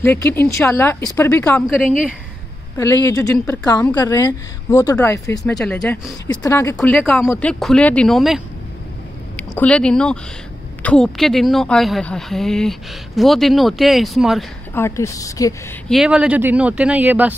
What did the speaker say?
लेकिन इंशाल्लाह इस पर भी काम करेंगे। पहले ये जो जिन पर काम कर रहे हैं वो तो ड्राई फेस में चले जाएं। इस तरह के खुले काम होते हैं खुले दिनों में, खुले दिनों, धूप के दिनों, आय हाय हाय हाय, वो दिन होते हैं इस आर्टिस्ट के। ये वाले जो दिन होते हैं ना, ये बस।